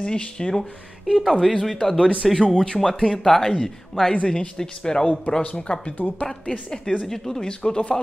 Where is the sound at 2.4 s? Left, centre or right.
Left.